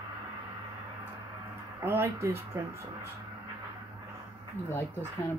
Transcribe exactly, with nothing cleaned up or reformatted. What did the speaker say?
I like these pretzels. You like those kind of